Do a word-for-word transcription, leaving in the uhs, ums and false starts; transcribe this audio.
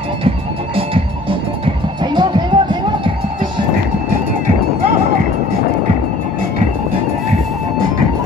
أيوه أيوه أيوه.